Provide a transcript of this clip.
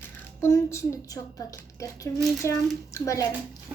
Bunun için de çok paket götürmeyeceğim. Böyle.